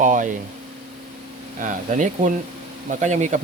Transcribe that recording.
ล่อย ตอนนี้คุณมันก็ยังมีกระ